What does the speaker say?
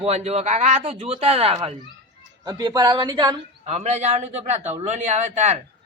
Phone જોવા કાકા, આ તો જોતા હતા ખાલી. અને પેપર આલવા નહીં જવાનું? હમણાં જવાનું તો પેલા ધવલો નહીં આવે તાર.